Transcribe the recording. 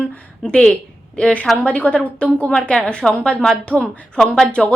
দে সাংবাদিকতার উত্তম কুমার সংবাদ মাধ্যম, সংবাদ জগৎ।